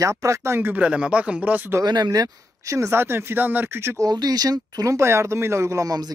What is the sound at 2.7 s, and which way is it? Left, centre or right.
Speech, right.